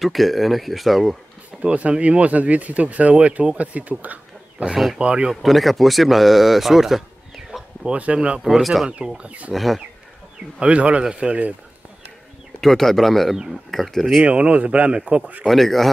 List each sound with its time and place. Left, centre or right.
0.0 s speech: centre
1.6 s speech: right
4.0 s bird: right
4.6 s speech: centre
5.3 s speech: centre
7.8 s speech: right
8.5 s speech: centre
8.8 s speech: centre
9.5 s speech: centre
10.6 s speech: right
12.5 s speech: centre
14.2 s speech: right
15.4 s speech: centre